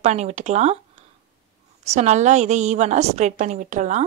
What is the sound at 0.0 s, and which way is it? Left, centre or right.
Speech, right.